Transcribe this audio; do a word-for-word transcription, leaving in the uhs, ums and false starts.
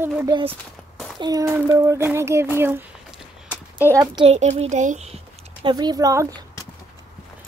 Does. And remember, we're gonna give you a update every day, every vlog.